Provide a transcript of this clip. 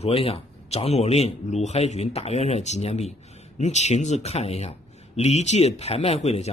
说一下张作霖陆海军大元帅纪念币，你亲自看一下历届拍卖会的奖。